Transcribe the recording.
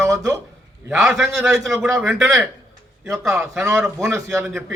వద్దు. యాసంగి రైతులకు కూడా వెంటనే ఈ యొక్క శనివారం బోనస్ ఇవ్వాలని చెప్పి.